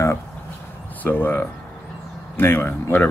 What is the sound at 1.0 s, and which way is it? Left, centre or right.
Speech, left.